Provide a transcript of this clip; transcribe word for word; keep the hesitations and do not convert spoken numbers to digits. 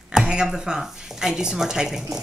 I hang up the phone. I do some more typing.